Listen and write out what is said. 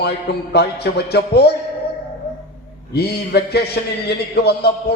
കാഴ്ചവെച്ചപ്പോൾ ഈ വെക്കേഷനിൽ എനിക്ക് വന്നപ്പോൾ.